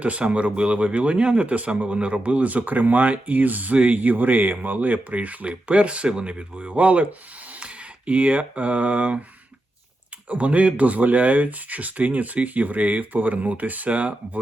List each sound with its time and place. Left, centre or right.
0.0 s speech: right
10.2 s speech: right